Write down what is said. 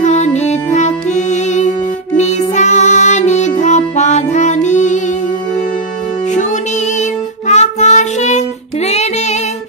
থাকি নিশানি ধাপা ধানি, সুনীল আকাশে রে রে।